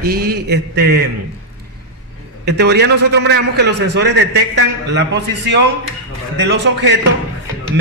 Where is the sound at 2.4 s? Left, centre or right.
Right.